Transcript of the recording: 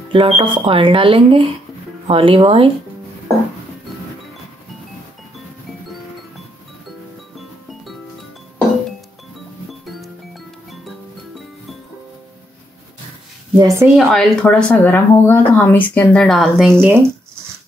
Lot of oil डालेंगे, olive oil. जैसे ही oil थोड़ा सा गर्म होगा तो हम इसके अंदर डाल देंगे।